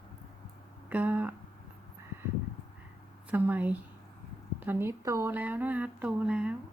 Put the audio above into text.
ก็ สมัย ตอนนี้โตแล้วนะคะ โตแล้ว